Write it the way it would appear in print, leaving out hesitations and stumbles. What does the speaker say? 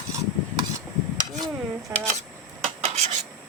Sarap.